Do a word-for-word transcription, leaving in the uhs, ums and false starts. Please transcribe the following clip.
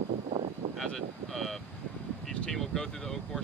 As a, uh, each team will go through the O course.